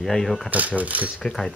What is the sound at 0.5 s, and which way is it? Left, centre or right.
Speech, right.